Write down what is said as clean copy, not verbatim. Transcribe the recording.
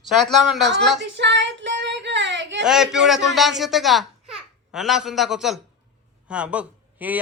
शाळेत लावणार dance class? ते शाळेतलं वेगळं आहे. ए पिवळ्या, तुला डान्स येते का? हा, नाचून दाखव चल. हा बघ हे.